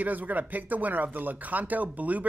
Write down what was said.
We're going to pick the winner of the Locanto Blueberry.